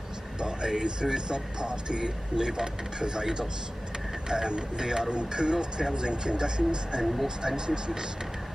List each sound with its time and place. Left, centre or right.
0.4 s speech: right